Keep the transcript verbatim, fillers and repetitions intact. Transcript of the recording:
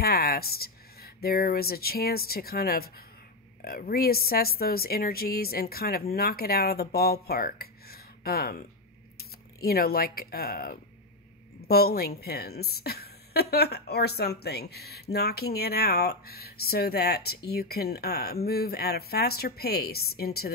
Past, there was a chance to kind of reassess those energies and kind of knock it out of the ballpark. Um, you know, like uh, bowling pins or something, knocking it out so that you can uh, move at a faster pace into the